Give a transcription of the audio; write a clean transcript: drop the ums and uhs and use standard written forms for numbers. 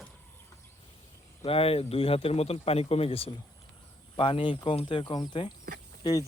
প্রায় 2 হাতের মতন পানি কমে গেছিল। পানি কমতে কমতে এই।